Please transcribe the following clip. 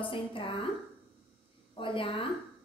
Centrar, olhar.